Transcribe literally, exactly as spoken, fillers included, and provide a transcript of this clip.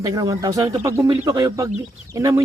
Integra one thousand. Kapag bumili pa kayo, pag inamoy